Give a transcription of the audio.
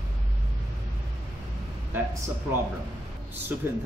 That's a problem. Super.